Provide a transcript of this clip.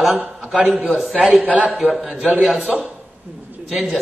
According to your sari color, your jewelry also changes.